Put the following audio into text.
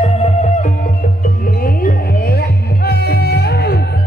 Iya.